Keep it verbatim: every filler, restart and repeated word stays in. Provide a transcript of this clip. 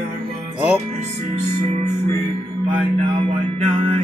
Oh. By now I.